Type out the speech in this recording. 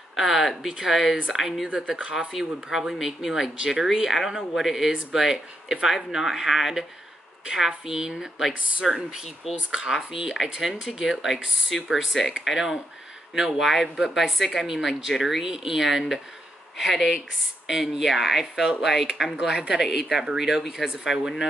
Because I knew that the coffee would probably make me like jittery. I don't know what it is, but if I've not had caffeine, like certain people's coffee, I tend to get like super sick. I don't know why, but by sick I mean like jittery and headaches. And yeah, I felt like I'm glad that I ate that burrito, because if I wouldn't